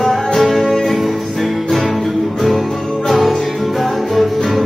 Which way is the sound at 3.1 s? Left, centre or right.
Centre.